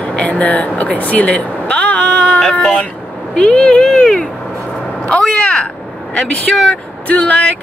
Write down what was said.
And okay, see you later. Bye! Have fun! Oh yeah! And be sure to like.